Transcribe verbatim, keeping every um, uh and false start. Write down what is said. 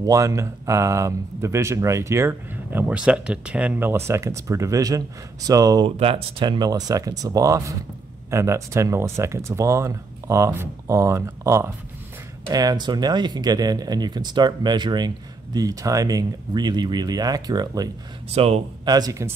One um, division right here, and we're set to ten milliseconds per division. So that's ten milliseconds of off, and that's ten milliseconds of on, off, on, off. And so now you can get in and you can start measuring the timing really, really accurately. So as you can